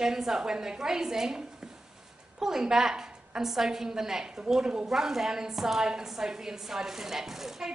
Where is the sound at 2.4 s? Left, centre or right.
Centre.